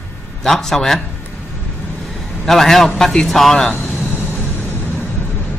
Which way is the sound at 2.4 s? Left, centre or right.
Centre.